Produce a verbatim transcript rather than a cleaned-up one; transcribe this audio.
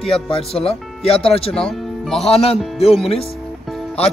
तियात्र भायर सरला. तियात्राचें नांव महानंद देव मनीस.